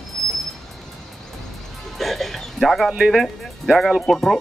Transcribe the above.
ಜಾಗ ಅಲ್ಲಿದೆ, ಜಾಗ ಅಲ್ಲಿ ಕೊಟ್ಟರು.